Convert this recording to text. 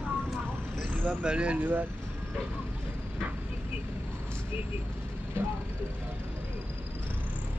Eldiven ver, eldiven.